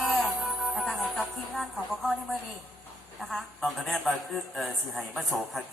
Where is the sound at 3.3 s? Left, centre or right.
Centre.